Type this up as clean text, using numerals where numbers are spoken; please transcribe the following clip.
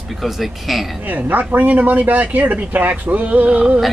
Because they can. Yeah, not bringing the money back here to be taxed. No. And